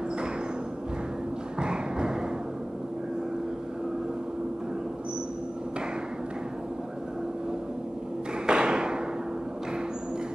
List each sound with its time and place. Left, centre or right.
1.6 s music: right
8.5 s thump: right